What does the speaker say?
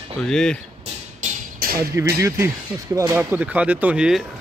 तो ये आज की वीडियो थी। उसके बाद आपको दिखा देता हूँ ये।